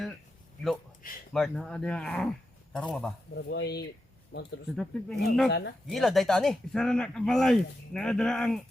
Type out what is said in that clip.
Lo. Mart. Naa diha. Tarong nga ba? Murag ay monster. Sana. Gila day tani. Isa na nakabalay. Naadra ang.